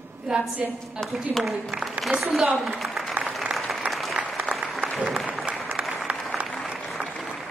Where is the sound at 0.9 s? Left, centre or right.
Centre.